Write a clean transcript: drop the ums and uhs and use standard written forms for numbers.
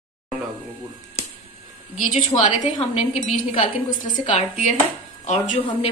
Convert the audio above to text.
डाल दूंगा पूरा। ये जो छुआरे थे हमने इनके बीज निकाल के इनको इस तरह से काट दिया है, और जो हमने।